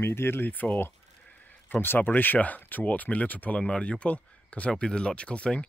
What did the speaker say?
Immediately from Zaporizhzhia towards Melitopol and Mariupol, because that would be the logical thing.